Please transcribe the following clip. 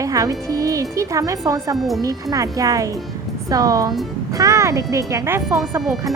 หาวิธีที่ทำให้ฟองสบู่มีขนาดใหญ่ 2. ถ้าเด็กๆอยากได้ฟองสบู่ข